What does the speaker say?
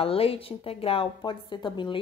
Leite integral, pode ser também leite.